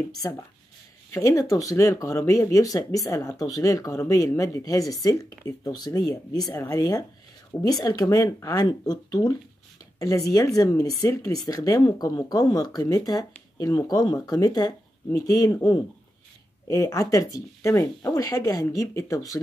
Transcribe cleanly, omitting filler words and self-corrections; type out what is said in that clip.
7. فإن التوصيلية الكهربية بيسأل على التوصيلية الكهربية لمادة هذا السلك، التوصيلية بيسأل عليها، وبيسأل كمان عن الطول الذي يلزم من السلك لاستخدامه كمقاومة قيمتها، المقاومة قيمتها 200 أوم. على الترتيب. تمام. أول حاجة هنجيب التوصيلية.